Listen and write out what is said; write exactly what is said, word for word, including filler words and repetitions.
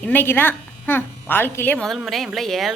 இன்றைக்கி தான் வாழ்க்கையிலே முதல் முறை என் பிள்ளை ஏழு.